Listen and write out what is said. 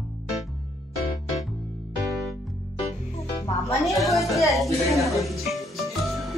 মামানের birthday আজকে।